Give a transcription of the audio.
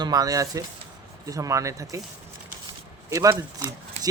মানে আছে, যেসব মানে থাকে। এবার।